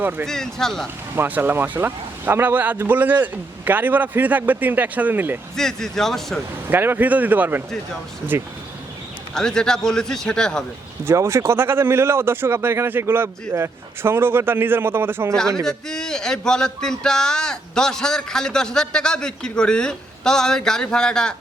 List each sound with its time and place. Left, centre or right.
0.0 s a man's voice: right
0.3 s speech: centre
1.1 s a man's voice: right
5.5 s speech: centre
6.7 s a man's voice: right
9.3 s speech: centre
11.0 s a man's voice: right
15.6 s speech: centre